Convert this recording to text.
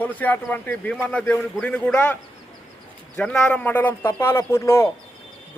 కొలిసేటువంటి భీమన్న దేవుని గుడిని కూడా జన్నారం మండలం తపాలపూర్లో